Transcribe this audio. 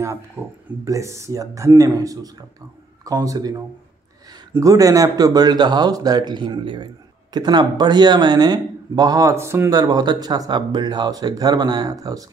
आपको ब्लेस या धन्य महसूस करता हूँ। कौन से दिनों? Good enough to build the house that him live in. कितना बढ़िया मैंने बहुत सुंदर बहुत अच्छा सा बिल्ड हाउस, एक घर बनाया था उसके।